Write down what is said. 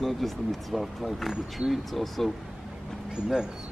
Not just the mitzvah of planting the tree, it's also, it connects.